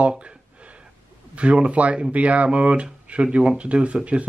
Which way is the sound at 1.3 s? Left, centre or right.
Right.